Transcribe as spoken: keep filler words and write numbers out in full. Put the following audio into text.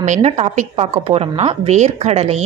நம்ம என்ன டாபிக் பார்க்க போகிறோம்னா, வேர்க்கடலையின்.